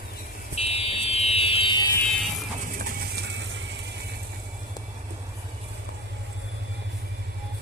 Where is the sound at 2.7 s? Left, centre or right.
Right.